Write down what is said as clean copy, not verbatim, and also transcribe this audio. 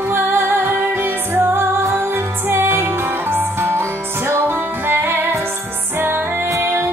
Word is all it takes. So at last the silence.